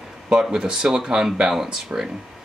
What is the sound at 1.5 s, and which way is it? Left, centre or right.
Speech, centre.